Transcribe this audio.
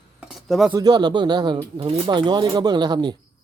แต่ว่าสุดยอดแล้วเบิ่งนะ ทางนี้บ่าวย้อนี่ก็เบิ่งแล้วครับนี่